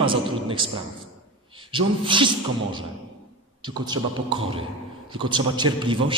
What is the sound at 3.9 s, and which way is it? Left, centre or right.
A man's voice, centre.